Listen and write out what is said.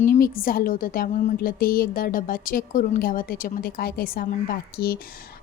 Mix झालं होतं, त्यामुळे म्हटलं ते एकदा डबा चेक करून घ्यावा, त्याच्यामध्ये काय काय सामान बाकी आहे.